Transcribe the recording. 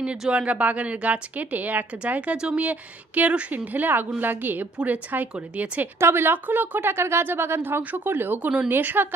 জওয়ানরা বাগানের গাছ কেটে এক জায়গা জমিয়ে কেরোসিন ঢেলে আগুন লাগিয়ে পুড়ে ছাই করে দিয়েছে। তবে লক্ষ লক্ষ টাকার গাঁজা বাগান ধ্বংস করলেও কোনো নেশা।